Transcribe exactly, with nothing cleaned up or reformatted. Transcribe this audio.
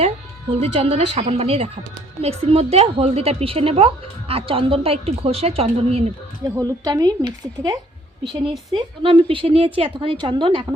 হলদি চন্দনের সাবান বানিয়ে দেখাবো। মিক্সির মধ্যে হলদিটা পিষে নেব আর চন্দনটা একটু ঘষে চন্দন নিয়ে নেব। যে হলুদটা আমি মিক্সি থেকে পিষে নিয়ে এসেছি, আমি পিষে নিয়েছি এতখানি চন্দন। এখন।